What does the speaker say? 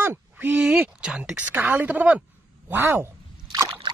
Wih, cantik sekali teman-teman. Wow.